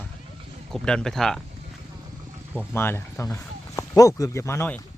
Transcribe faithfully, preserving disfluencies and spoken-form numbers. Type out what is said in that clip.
กบดันไปท่า โอ้มาแล้วต้องนะ โว้เกือบเหยียบมาหน่อย